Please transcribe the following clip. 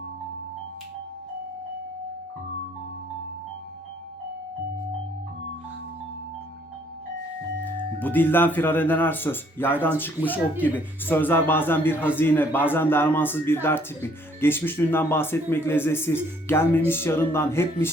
Bu dilden firar eden her söz, yaydan çıkmış ok gibi. Sözler bazen bir hazine, bazen dermansız bir dert tipi. Geçmiş dünden bahsetmek lezzetsiz, gelmemiş yarından hep.